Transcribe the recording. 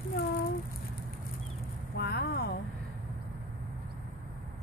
No. Wow.